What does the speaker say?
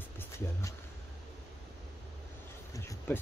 Spécial. Je suis pas.